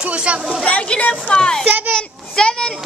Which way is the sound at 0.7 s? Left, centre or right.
Left.